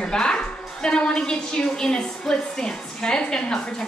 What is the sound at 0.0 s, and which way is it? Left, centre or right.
A woman's voice, centre.